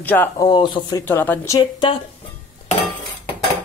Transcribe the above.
Già ho soffritto la pancetta.